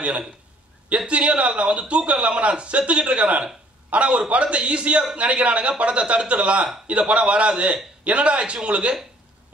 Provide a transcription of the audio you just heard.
எனக்கு எத்தனையோ நாள் நான் வந்து தூக்கம் இல்லாம நான் செத்துக்கிட்டு இருக்கேன் நான். ஆனா ஒரு படத்தை ஈஸியா நினைக்கிறானுங்க, படத்தை தடுத்துடலாம், இந்த படம் வராது. என்னடா ஆச்சு உங்களுக்கு?